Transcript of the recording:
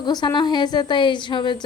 গোছানো হয়েছে, তো এইসবের।